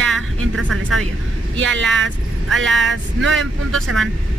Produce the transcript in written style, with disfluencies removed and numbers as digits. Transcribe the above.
Ya entras al estadio. Y a las 9 en punto se van.